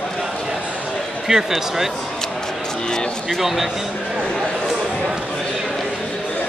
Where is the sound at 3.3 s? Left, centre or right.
Centre.